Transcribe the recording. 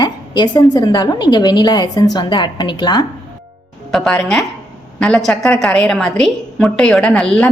Essence இருந்தாலும் நீங்கள் vanilla essence வந்து ஆட் பண்ணிக்கலாம். இப்போ பாருங்கள், நல்லா சர்க்கரை கரையிற மாதிரி முட்டையோட நல்லா